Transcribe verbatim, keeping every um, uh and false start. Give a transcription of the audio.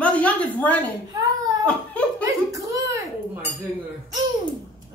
Mother Young is running. Hello. It's good. Oh my goodness. Mm.